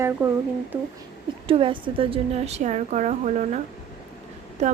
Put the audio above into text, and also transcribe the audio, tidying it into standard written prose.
করবো, কিন্তু একটু ব্যস্ততার জন্য আর শেয়ার করা হলো না। তো।